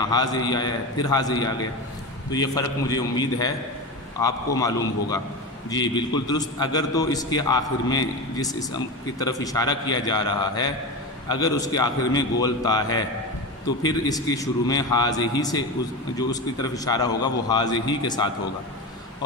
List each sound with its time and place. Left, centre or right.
0.0 s a man's voice: centre